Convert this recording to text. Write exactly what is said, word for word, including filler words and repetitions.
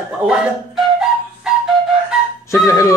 واحدة. شكله حلو.